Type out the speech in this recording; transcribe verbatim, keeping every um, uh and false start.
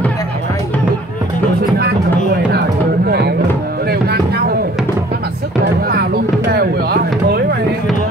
Đều ngang nhau, các bản sức nó vào nó cũng đều, hiểu không? Mới mà.